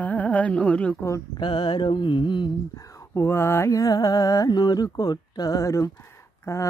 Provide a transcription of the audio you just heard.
ഒരു കൊട്ടാരം, വാഴാനൊരു കൊട്ടാരം.